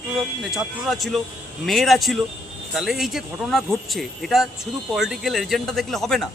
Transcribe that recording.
ছাত্ররা ছিল, মেয়েরা ছিল। তাহলে এই যে ঘটনা ঘটছে, এটা শুধু পলিটিক্যাল এজেন্ডা দেখলে হবে না।